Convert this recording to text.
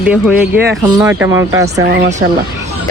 দিয়ে হয়ে গিয়ে এখন 9টা মালটা আছে আমার মাশাআল্লাহ।